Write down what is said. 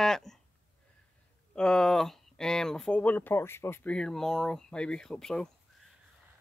And my four-wheeler part's supposed to be here tomorrow, maybe, hope so.